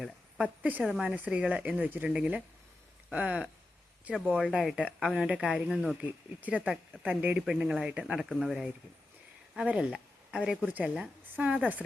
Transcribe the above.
10% സ്ത്രീകൾ എന്ന് വെച്ചിട്ടുണ്ടെങ്കിൽ ഇച്ചിരി ബോൾഡായിട്ട് അവനവന്റെ കാര്യങ്ങൾ നോക്കി ഇച്ചിരി തന്റേടി പെണ്ണുങ്ങളായിട്ട് നടക്കുന്നവരായിരിക്കും. അവരല്ല, അവരെക്കുറിച്ചല്ല, സാധാ.